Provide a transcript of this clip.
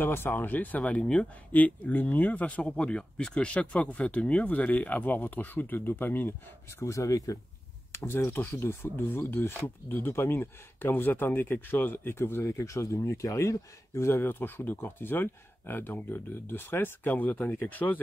Ça va s'arranger, ça va aller mieux et le mieux va se reproduire. Puisque chaque fois que vous faites mieux, vous allez avoir votre shoot de dopamine, puisque vous savez que vous avez votre shoot de dopamine quand vous attendez quelque chose et que vous avez quelque chose de mieux qui arrive, et vous avez votre shoot de cortisol, donc de stress, quand vous attendez quelque chose.